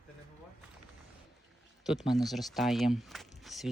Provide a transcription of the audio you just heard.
Тут в мене зростає.